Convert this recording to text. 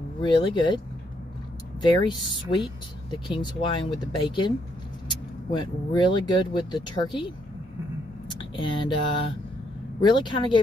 Really good. Very sweet. The King's Hawaiian with the bacon went really good with the turkey, and really kind of gave